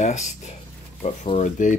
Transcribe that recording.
Best, but for a day